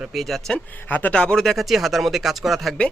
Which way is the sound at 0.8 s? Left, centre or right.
Left.